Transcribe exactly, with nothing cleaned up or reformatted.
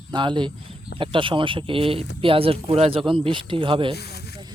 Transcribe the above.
নাহলে একটা সমস্যা কি, পেঁয়াজের কুড়ায় যখন বৃষ্টি হবে।